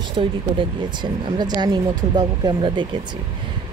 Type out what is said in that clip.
তৈরি করে গিয়েছেন। আমরা জানি, মথুরবাবুকে আমরা দেখেছি।